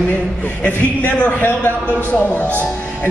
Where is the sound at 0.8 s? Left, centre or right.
Left.